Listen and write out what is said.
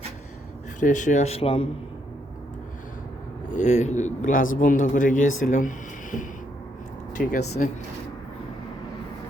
Fresh হয়ে আসলাম, glass বন্ধ করে গিয়েছিলাম, ঠিক আছে।